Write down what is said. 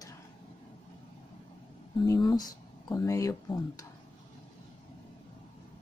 Unimos con medio punto.